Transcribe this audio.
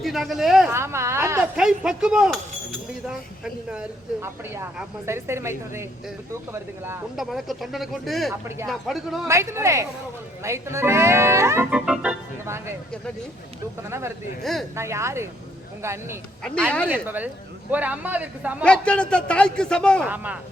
நாங்களே. ஆமா. அந்த கை பக்குவம் நீதான் அண்ணி நான் அறிந்து. அப்படியா? ஆமா. சரி சரி மைத்துனரே, இப்ப தூக்கம் வருதுங்களா? உண்ட மழக்க தொண்டனை கொண்டு. அப்படியா? நான் படுக்கணும். மைத்துனரே, மைத்துனரே, இங்க வாங்க. என்னடி? தூக்கம் தானே வருது. நான் யாரு? உங்க அண்ணி. அண்ணி யாரு? என்பவள் ஒரு அம்மாவிற்கு சமம். பெற்றெடுத்த தாய்க்கு சமம். ஆமா.